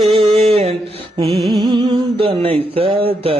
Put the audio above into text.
உந்தனை சதா.